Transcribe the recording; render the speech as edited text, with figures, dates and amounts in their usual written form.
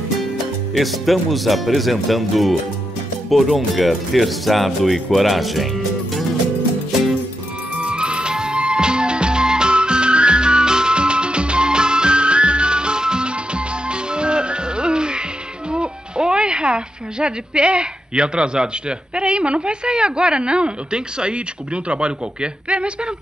Estamos apresentando Poronga, Terçado e Coragem. Oi, Rafa, já de pé? E atrasado, Esther. Peraí, mas não vai sair agora, não. Eu tenho que sair, descobrir um trabalho qualquer. Pera, mas espera um